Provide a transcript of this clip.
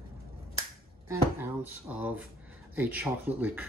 An ounce of a chocolate liqueur.